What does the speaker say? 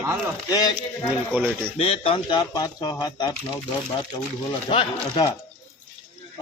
એક. મિલ ક્વોલિટી. 2, 3, 4, 5, 6, 7, 8, 9, 10, 12, 14, 16, 18, 18.